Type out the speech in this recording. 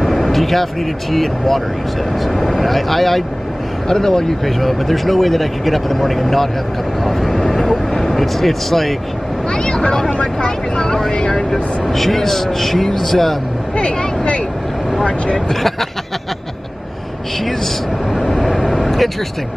Decaffeinated tea and water, he says. I don't know about you, Crazy Mama, but there's no way that I could get up in the morning and not have a cup of coffee. Nope. It's like... If I don't have my coffee in the morning, I just... She's Hey, watch it. She's interesting.